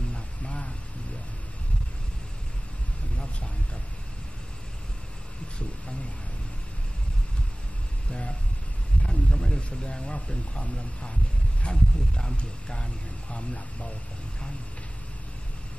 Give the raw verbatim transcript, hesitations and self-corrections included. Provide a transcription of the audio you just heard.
หนักมากทีเดียว ท่านรับสั่งกับ ภิกษุทั้งหลาย แต่ ท่านก็ไม่ได้แสดงว่าเป็นความรำคาญเลยท่านพูดตามเหตุการณ์แห่งความหนักเบาของท่าน